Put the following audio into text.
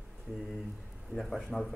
Que ele é apaixonado.